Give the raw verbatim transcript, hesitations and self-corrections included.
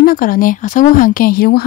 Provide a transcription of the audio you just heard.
今からね、朝ごはん兼昼ごはん。